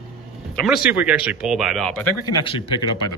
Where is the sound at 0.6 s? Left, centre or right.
Centre.